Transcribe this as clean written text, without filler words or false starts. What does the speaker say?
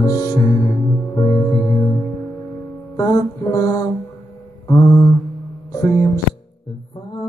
Share with you. But now our dreams. The fun.